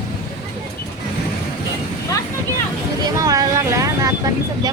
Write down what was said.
सूर्य मावळायला लागला आणि आता मी सध्या.